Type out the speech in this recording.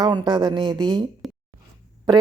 ఉంటుంది అనేది.